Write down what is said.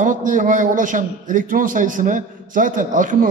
Anot levhaya ulaşan elektron sayısını zaten akımı.